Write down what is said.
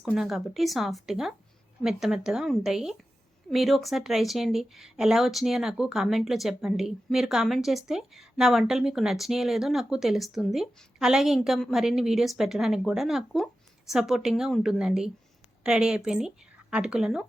కాబట్టి సాఫ్ట్గా మెత్త మెత్తగా ఉంటాయి. మీరు ఒకసారి ట్రై చేయండి. ఎలా వచ్చినాయో నాకు కామెంట్లో చెప్పండి. మీరు కామెంట్ చేస్తే నా వంటలు మీకు నచ్చినాయో లేదో నాకు తెలుస్తుంది. అలాగే ఇంకా మరిన్ని వీడియోస్ పెట్టడానికి కూడా నాకు సపోర్టింగ్గా ఉంటుందండి. రెడీ అయిపోయినాయి అటుకులను.